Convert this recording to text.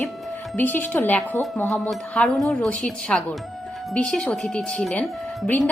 বিশিষ্ট লেখক মোহাম্মদ হারুনুর রশিদ সাগর। বিশেষ অতিথি ছিলেন।